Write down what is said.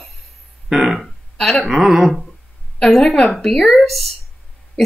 Huh. I don't know. Are they talking about beers?